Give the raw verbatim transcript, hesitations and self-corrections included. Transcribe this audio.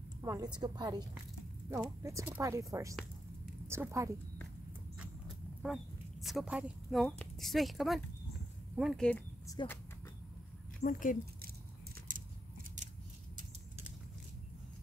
Come on, let's go potty. No, let's go potty first. Let's go potty. Come on, let's go potty. No, this way. Come on. Come on, kid. Let's go. Come on, kid.